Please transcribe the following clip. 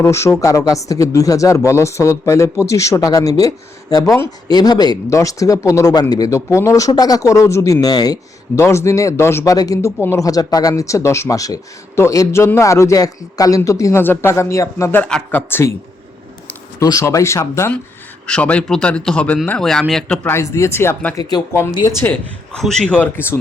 1500, কারো কাছ থেকে 2000, বলদ সলদ পাইলে 2500 টাকা নিবে এবং এভাবে 10 থেকে 15 বার নিবে। তো 1500 টাকা করেও যদি নেয় 10 দিনে 10 বারে কিন্তু 15,000 টাকা নিচ্ছে 10 মাসে। তো এর জন্য আরও যে এককালীন তো 3000 টাকা নিয়ে আপনাদের আটকাচ্ছেই। তো সবাই সাবধান, সবাই প্রতারিত হবেন না। ওই আমি একটা প্রাইস দিয়েছি, আপনাকে কেউ কম দিয়েছে, খুশি হওয়ার কিছু।